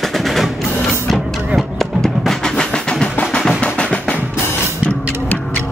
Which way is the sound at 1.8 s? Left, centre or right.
Centre.